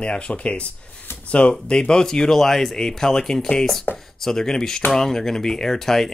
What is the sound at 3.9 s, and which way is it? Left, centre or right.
Speech, left.